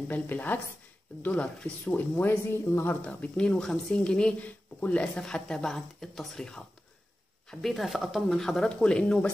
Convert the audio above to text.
بل بالعكس الدولار في السوق الموازي النهارده ب 52 جنيه بكل أسف حتى بعد التصريحات. حبيت أطمن حضراتكم لأنه بس.